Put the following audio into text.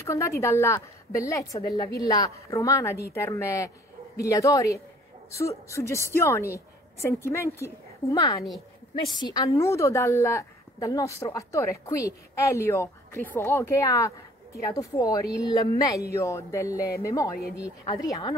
Circondati dalla bellezza della villa romana di Terme Vigliatore, suggestioni, sentimenti umani messi a nudo dal nostro attore qui, Elio Crifò, che ha tirato fuori il meglio delle memorie di Adriano.